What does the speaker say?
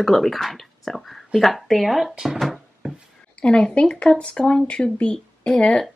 The glowy kind. So we got that. And I think that's going to be it.